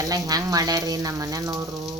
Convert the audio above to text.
ಎಲ್ಲ ಹೆಂಗೆ ಮಾಡ್ಯಾರ್ರಿ ನಮ್ಮ ಮನೆಯವರು.